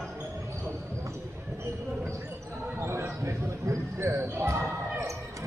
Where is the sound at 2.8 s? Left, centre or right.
Right.